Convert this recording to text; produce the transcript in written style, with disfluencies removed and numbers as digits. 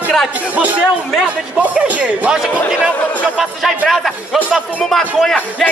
Crack. Você é um merda de qualquer jeito. Lógico que não, como que eu faço já em brasa? Eu só fumo maconha. E é